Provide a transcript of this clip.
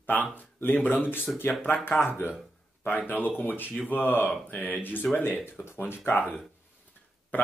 Tá? Lembrando que isso aqui é para carga, tá? Então é locomotiva diesel elétrica, tô falando de carga. Para